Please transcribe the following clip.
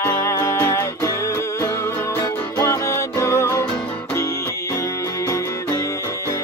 You wanna know? Feeling.